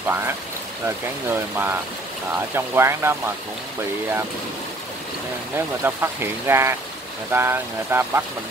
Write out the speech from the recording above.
Tỏa. Rồi cái người mà ở trong quán đó mà cũng bị, nếu người ta phát hiện ra, người ta bắt mình.